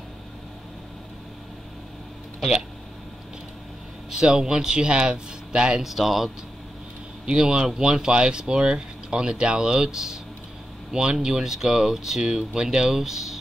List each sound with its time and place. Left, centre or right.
4.1 s speech: centre
5.8 s speech: centre
7.2 s speech: right